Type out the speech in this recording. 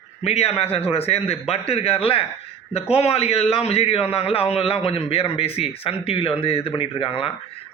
Media மேசன்ஸோட சேர்ந்து but இருக்கார்ல, இந்த கோமாளிகள் எல்லாம் விஜய் டிவியில் வந்தாங்கல்ல, அவங்களெல்லாம் கொஞ்சம் பேரம் பேசி சன் டிவியில் வந்து இது பண்ணிட்டு இருக்காங்களாம்.